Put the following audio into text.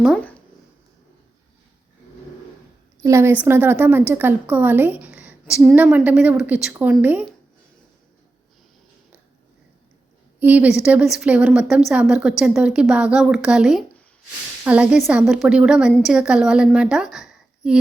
ఇలా వేసుకున్న తర్వాత మంచిగా కలుపుకోవాలి. చిన్న మంట మీద ఉడికించుకోండి. ఈ వెజిటేబుల్స్ ఫ్లేవర్ మొత్తం సాంబార్కి వచ్చేంతవరకు బాగా ఉడకాలి. అలాగే సాంబార్ పొడి కూడా మంచిగా కలవాలన్నమాట. ఈ